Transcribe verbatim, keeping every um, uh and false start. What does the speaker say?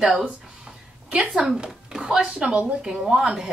Those. Get some questionable looking wand